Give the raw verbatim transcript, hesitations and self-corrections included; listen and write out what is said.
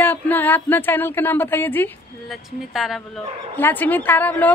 अपना अपना चैनल का नाम बताइए जी। लक्ष्मी तारा ब्लॉग। लक्ष्मी तारा ब्लॉग।